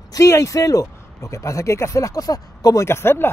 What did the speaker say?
Sí hay celo. Lo que pasa es que hay que hacer las cosas como hay que hacerlas.